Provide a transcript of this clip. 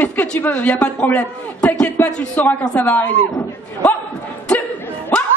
Ce que tu veux, il n'y a pas de problème. T'inquiète pas, tu le sauras quand ça va arriver. 1, 2, 1.